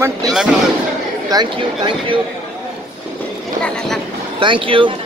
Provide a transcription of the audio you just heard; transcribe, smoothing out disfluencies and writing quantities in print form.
Thank you, thank you, thank you.